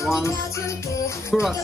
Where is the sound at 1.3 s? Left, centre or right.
Centre.